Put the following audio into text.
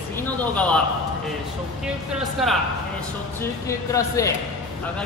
次の動画は、初級クラスから、初中級クラスへ上が